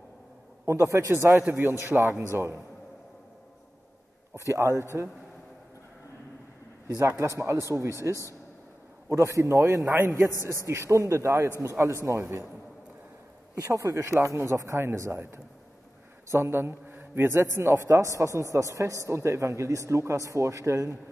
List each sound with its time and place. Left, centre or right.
0.7 s a man's voice: right
4.5 s a man's voice: right
7.0 s a man's voice: right
13.6 s a man's voice: right
14.0 s a man's voice: right